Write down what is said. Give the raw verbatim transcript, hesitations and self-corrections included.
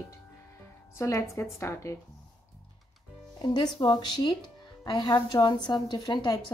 So let's get started. In this worksheet, I have drawn some different types